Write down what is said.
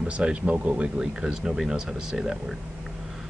Besides Mogul Wiggly, because nobody knows how to say that word.